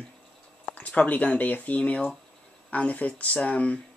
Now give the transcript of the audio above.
It's probably going to be a female, and if it's